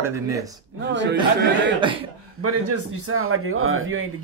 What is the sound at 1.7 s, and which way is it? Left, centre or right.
Speech, centre.